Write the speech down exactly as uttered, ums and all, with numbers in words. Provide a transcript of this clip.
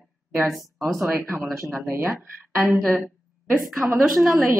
There's also a convolutional layer, and uh, this convolutional layer.